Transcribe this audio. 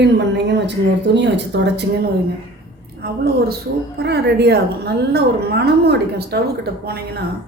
Clean பண்ணிங்கன்னு வச்சுக்கோங்க, ஒரு துணியை வச்சு தொடச்சிங்கன்னு வைங்க, அவ்வளோ ஒரு சூப்பராக ரெடி ஆகும். நல்ல ஒரு மணமும் அடிக்கும். ஸ்டவ் கிட்ட போனீங்கன்னா.